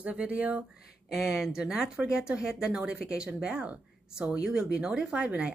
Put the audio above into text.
The video, and do not forget to hit the notification bell so you will be notified when I